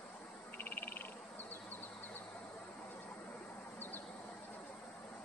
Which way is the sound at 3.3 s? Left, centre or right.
Left.